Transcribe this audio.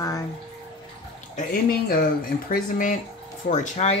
An ending of imprisonment for a child.